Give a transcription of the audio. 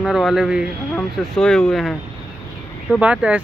वाले भी आराम से सोए हुए हैं। तो बात ऐसी।